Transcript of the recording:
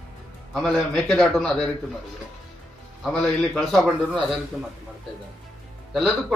ಆಮೇಲೆ ಮೇಕೆದಾಟನ್ನು ಅದೇ ರೀತಿ ಮಾಡಿದರು. ಆಮೇಲೆ ಇಲ್ಲಿ ಕಳಸಾ ಬಂಡೂರು ಅದೇ ರೀತಿ ಮಾಡ್ತಾ ಇದ್ದಾರೆ. ಎಲ್ಲದಕ್ಕೂ.